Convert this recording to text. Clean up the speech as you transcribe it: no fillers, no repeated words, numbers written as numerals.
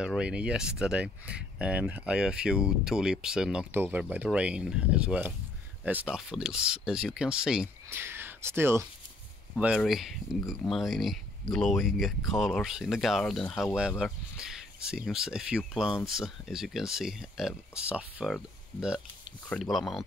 Rainy yesterday, and I have a few tulips knocked over by the rain as well as daffodils, as you can see. Still very many glowing colors in the garden. However, seems a few plants, as you can see, have suffered the incredible amount.